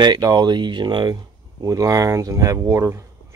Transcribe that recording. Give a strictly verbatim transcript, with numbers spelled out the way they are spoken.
Connect all these, you know, with lines and have water.